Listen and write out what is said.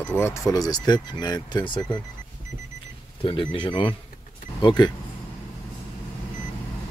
What? Follow the step, 9-10 seconds. Turn the ignition on. Okay.